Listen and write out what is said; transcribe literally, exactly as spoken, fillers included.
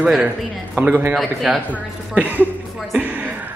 Later. Clean it. I'm gonna go hang out with the cats. First before, before I sleep here.